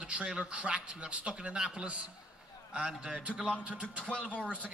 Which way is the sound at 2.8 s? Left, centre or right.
Centre.